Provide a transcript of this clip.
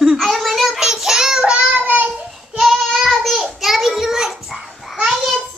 I'm gonna be 2 W X Y.